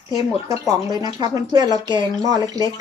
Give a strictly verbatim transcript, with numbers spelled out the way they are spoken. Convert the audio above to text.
เทหมดกระป๋องเลยนะคะ เพื่อนๆเราแกงหม้อเล็ก